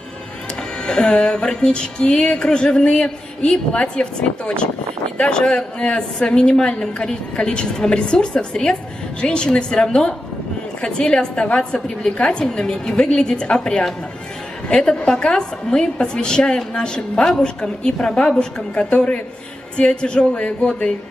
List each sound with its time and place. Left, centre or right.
0.8 s a woman's voice: centre